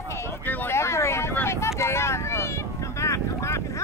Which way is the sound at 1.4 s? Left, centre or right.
Left.